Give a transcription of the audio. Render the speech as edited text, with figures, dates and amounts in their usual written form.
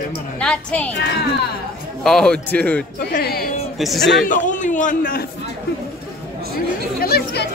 Not Tane. Oh, dude. Okay. This is it. I'm the only one left. It looks good.